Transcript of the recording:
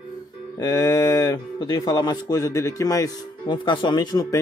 Poderia falar mais coisa dele aqui, mas vamos ficar somente no pente.